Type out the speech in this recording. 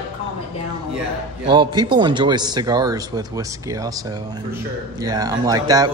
Calm it down a little bit. Well, people enjoy cigars with whiskey also. And For sure. Yeah, I'm like, that.